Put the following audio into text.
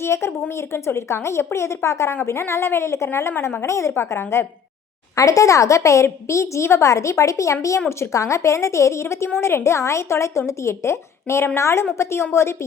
Acre பூமி இருக்குன்னு சொல்லியிருக்காங்க. எப்படி எதிர்பார்க்குறாங்க அப்படின்னா நல்ல வேலையில் இருக்கிற நல்ல மணமகனை எதிர்பார்க்குறாங்க. அடுத்ததாக பெயர் பி ஜீவபாரதி, படிப்பு MBA முடிச்சிருக்காங்க. பிறந்த தேதி 23/2/1998, நேரம் 4:39 PM.